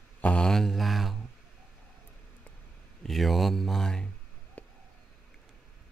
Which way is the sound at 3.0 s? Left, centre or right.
Centre.